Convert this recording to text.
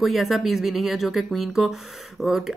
कोई ऐसा पीस भी नहीं है जो कि क्वीन को।